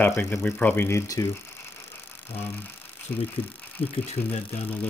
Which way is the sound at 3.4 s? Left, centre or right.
Left.